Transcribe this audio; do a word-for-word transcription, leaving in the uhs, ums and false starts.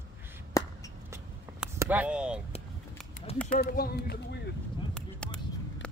Back. Long. How'd you serve it long into the wind? That's a good question.